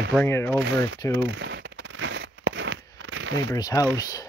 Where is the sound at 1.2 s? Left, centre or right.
Right.